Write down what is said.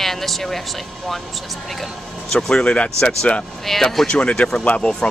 And this year we actually won, which is pretty good. So clearly that sets that puts you in a different level from